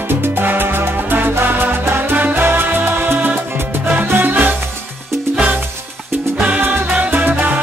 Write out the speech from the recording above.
(no speech)